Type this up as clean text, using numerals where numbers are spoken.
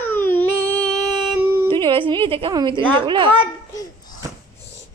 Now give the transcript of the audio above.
Min. Tunjuklah sendiri, takkan Mami tunjuk pula.